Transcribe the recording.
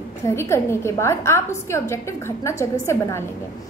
Theory करने के बाद आप उसके ऑब्जेक्टिव घटना चक्र से बना लेंगे।